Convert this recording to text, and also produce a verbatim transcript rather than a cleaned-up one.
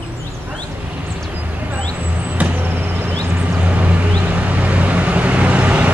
(no speech)